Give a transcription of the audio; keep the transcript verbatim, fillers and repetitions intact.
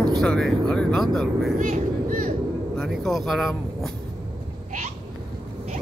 来たね。あれなんだろうね。何かわからんもん。